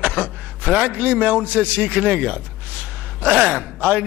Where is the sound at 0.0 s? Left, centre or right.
Right.